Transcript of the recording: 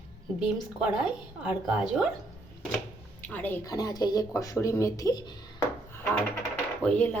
Beans কড়াই আর গাজর, আর এখানে আছে এই যে কসুরি মেথি, আর ওই যে।